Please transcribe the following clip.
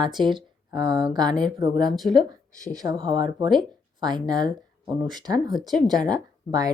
নাচের গানের প্রোগ্রাম ছিল, সেসব হওয়ার পরে ফাইনাল অনুষ্ঠান হচ্ছে যারা বাইরে।